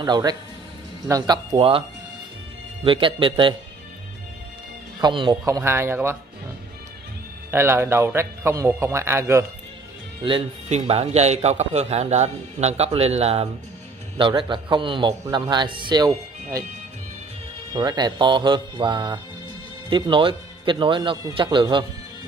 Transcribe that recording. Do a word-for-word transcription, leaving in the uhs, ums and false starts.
Đầu rec nâng cấp của vê kép bê tê không một không hai nha các bác. Đây là đầu rec không một không hai a giê lên phiên bản dây cao cấp hơn, hãng đã nâng cấp lên là đầu rec là không một năm hai xê u. Đây. Đầu rec này to hơn và tiếp nối kết nối nó cũng chất lượng hơn.